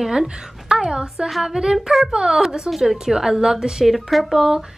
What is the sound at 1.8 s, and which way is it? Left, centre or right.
Speech, centre.